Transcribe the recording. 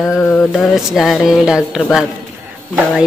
उधर जा रहे हैं डॉक्टर पास दवाई।